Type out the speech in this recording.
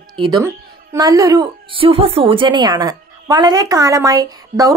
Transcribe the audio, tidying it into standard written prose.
ഇതും നല്ലൊരു ശുഭസൂചനയാണ്. വളരെ കാലമായി.